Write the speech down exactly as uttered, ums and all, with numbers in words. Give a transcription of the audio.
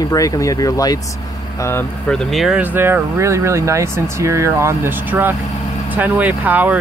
Brake, and you have your lights um, for the mirrors there. Really, really nice interior on this truck. ten-way power.